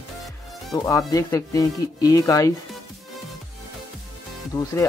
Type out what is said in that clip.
तो आप देख सकते हैं कि एक आइस दूसरे